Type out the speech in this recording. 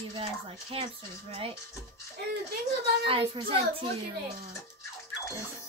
You guys like hamsters, right? And the thing's about I present to you this.